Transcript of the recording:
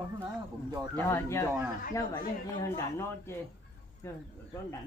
Kuv nco tas nco na. Nyob vam yeej ces nram no ces rau nram.